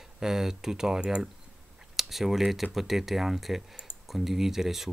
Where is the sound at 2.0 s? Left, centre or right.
Centre.